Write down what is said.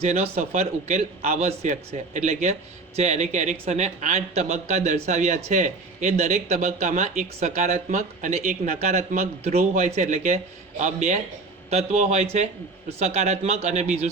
જેનો સફળ ઉકેલ આવશ્યક છે. એટલે કે જે એરિક એરિક્સને 8 તબક્કા દર્શાવ્યા છે, એ દરેક તબક્કામાં એક સકારાત્મક અને એક નકારાત્મક ધ્રુવ હોય છે, એટલે કે બે તત્વો હોય છે, સકારાત્મક અને બીજું.